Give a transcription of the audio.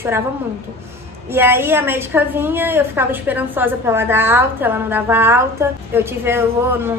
Chorava muito. E aí a médica vinha, eu ficava esperançosa pra ela dar alta, ela não dava alta. Eu tive a Elô num